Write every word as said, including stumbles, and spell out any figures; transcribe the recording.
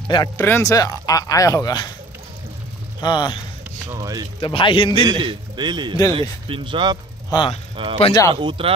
या ट्रेन से आ, आया होगा। हाँ तो भाई हिंदी दिल्ली दिल्ली दिल्ली पंजाब। हाँ पंजाब। उत्तरा।